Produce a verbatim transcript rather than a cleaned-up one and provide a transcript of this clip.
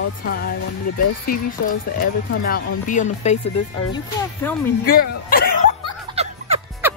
All time, one of the best T V shows to ever come out on be on the face of this earth. You can't film me, girl.